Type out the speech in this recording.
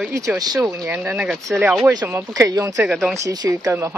1945年的那个资料，为什么不可以用这个东西去跟文化？